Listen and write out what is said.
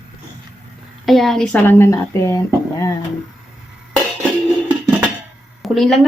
Ayan, isa lang na natin. Ayan. Kuluin lang.